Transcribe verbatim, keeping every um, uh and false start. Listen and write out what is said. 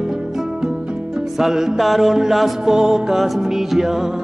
Saltaron las pocas millas.